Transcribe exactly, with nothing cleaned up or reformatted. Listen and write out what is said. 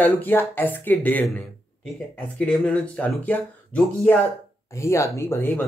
चालू किया एस के देव ने, ठीक है, एस के देव ने उन्होंने चालू किया, जो कि ये यही आदमी बने ही।